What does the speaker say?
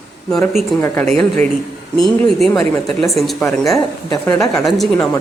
நொரப்பீக்கங்காய் கடையல் ready. நீங்களும் இதே மாதிரி மெத்தடில் செஞ்சு பாருங்கள். டெஃபினட்டாக கடைஞ்சிங்கன்னா.